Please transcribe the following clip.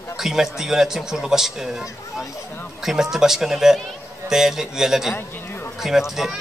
Kıymetli yönetim kurulu kıymetli başkanı ve değerli üyeleri, kıymetli.